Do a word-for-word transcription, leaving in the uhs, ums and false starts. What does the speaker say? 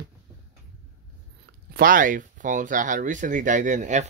Five phones that had recently that I did an F.